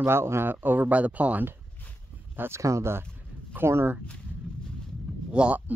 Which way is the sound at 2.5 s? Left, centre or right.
Right.